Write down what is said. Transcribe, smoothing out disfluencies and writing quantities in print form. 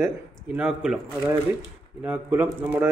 inoculum, അതായത് inoculum നമ്മുടെ